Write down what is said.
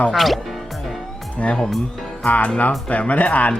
เข้าใช่ ไงผมอ่านแล้วแต่ไม่ได้อ่าน